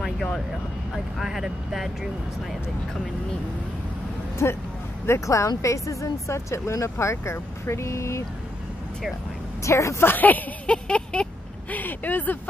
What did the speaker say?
My god, like I had a bad dream last night of it coming and eating me. The clown faces and such at Luna Park are pretty terrifying. Terrifying. It was a